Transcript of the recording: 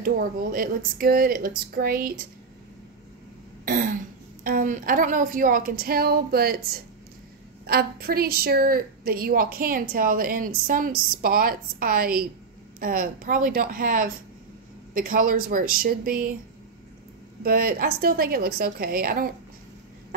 Adorable. It looks good. It looks great. I don't know if you all can tell, but I'm pretty sure that you all can tell that in some spots I probably don't have the colors where it should be, but I still think it looks okay. I